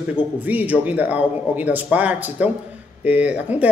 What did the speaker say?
pegou Covid, alguém das partes, então acontece.